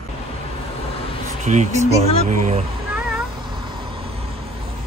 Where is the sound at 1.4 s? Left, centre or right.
Right.